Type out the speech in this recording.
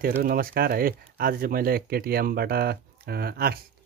साथीहरू नमस्कार है। आज चाहिँ मैले केटिएमबाट 8।